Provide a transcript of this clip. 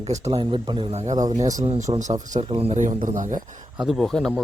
கெஸ்ட்டெல்லாம் invite பண்ணியிருந்தாங்க. அதாவது national insurance ஆஃபீஸர்கள் நிறைய வந்திருந்தாங்க. அதுபோக நம்ம